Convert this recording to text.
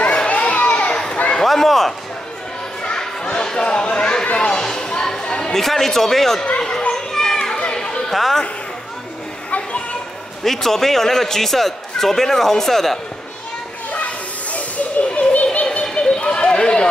One more。你看你左边有啊？你左边有那个橘色，左边那个红色的。